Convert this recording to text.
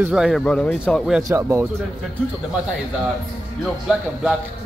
This right here, brother. We talk, we are chat about. So the truth of the matter is that, you know, black and black.